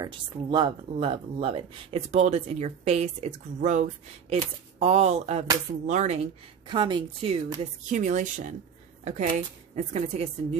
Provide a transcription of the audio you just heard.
Just love, love, love it. It's bold. It's in your face. It's growth. It's all of this learning coming to this accumulation. Okay? It's going to take us to new